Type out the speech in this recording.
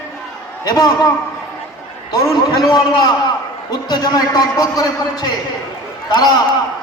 এবং তরুণ খেলোয়াড়রা উত্তেজনায় টকবক করে পড়ছে। তারা।